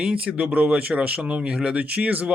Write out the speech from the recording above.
Українці, доброго вечора, шановні глядачі. З